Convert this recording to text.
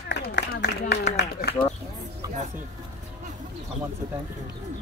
That's it. I want to say thank you.